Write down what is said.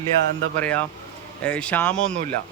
എന്താ പറയുക, ക്ഷാമമൊന്നുമില്ല.